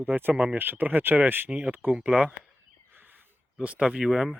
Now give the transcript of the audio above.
Tutaj co mam jeszcze? Trochę czereśni od kumpla. Zostawiłem.